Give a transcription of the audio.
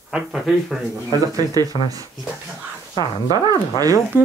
Abre pra ver aí, Formiga. Faz a frente aí pra nós. Ele tá pelado. Ah, não dá nada. Vai eu.